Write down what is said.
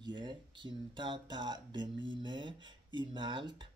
Ye kintata de mine in alt.